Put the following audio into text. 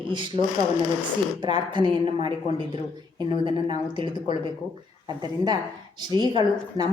ಈ ಶ್ಲೋಕವನ್ನು ರಚಿಸಿ ಪ್ರಾರ್ಥನೆಯನ್ನು ಮಾಡಿಕೊಂಡಿದ್ದರು ಎನ್ನುವುದನ್ನು ನಾವು ತಿಳಿದುಕೊಳ್ಬೇಕು. ಆದ್ದರಿಂದ ಶ್ರೀಗಳು ನಮ್ಮ.